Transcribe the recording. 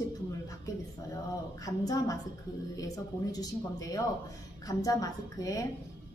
제품을 받게 됐어요. 감자 마스크에서 보내주신 건데요. 감자 마스크에